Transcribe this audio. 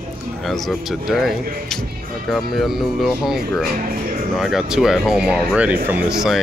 As of today, I got me a new little homegirl. You know, I got two at home already from the same.